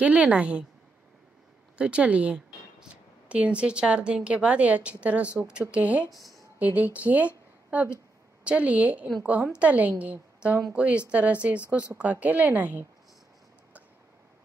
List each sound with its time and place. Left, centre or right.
0.0 s a woman's voice: centre
1.8 s a woman's voice: centre